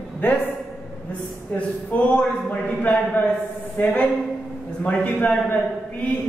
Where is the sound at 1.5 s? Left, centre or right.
Left.